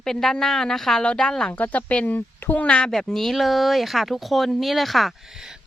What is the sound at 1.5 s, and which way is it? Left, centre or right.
Speech, left.